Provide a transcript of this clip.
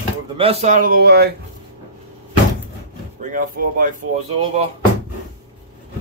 Move the mess out of the way. Bring our 4x4s over.